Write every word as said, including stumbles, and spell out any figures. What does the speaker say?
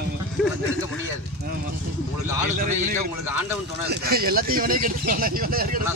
கெடுக்க முடியாது. உங்களுக்கு ஆளு துணை இல்லை, உங்களுக்கு ஆண்டவன் துணை இருக்கு. எல்லாத்தையும் இவனே கெடுத்துவானா? இவனே.